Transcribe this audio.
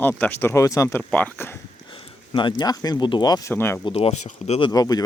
О, теж торговий центр "Парк". На днях він будувався, ну як будувався, ходили два будівельники.